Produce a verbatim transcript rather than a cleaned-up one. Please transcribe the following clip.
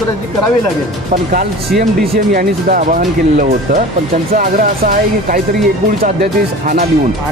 करावी लागेल. पण काल C M D C M यांनी सुद्धा आवाहन केलेलं होतं, पण त्यांचा आग्रह असा आहे की काहीतरी एक गोळीचा अध्यादेश आणा लिहून.